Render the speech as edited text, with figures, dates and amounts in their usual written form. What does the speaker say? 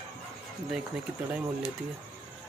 देखने कितना टाइम हो लेती है।